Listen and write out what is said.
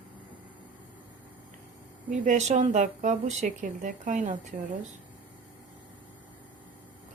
Bir 5-10 dakika bu şekilde kaynatıyoruz.